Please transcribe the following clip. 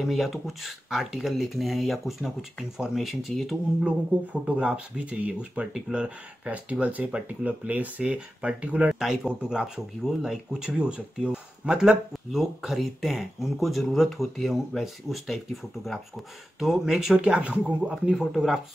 में या तो कुछ आर्टिकल लिखने हैं या कुछ ना कुछ इन्फॉर्मेशन चाहिए, तो उन लोगों को फोटोग्राफ्स भी चाहिए उस पर्टिकुलर फेस्टिवल से, पर्टिकुलर प्लेस से, particular type photographs होगी वो, लाइक कुछ भी हो सकती हो। मतलब लोग खरीदते हैं, उनको ज़रूरत होती है वैसे उस टाइप की फ़ोटोग्राफ्स को। तो मेक श्योर कि आप लोगों को अपनी फ़ोटोग्राफ्स।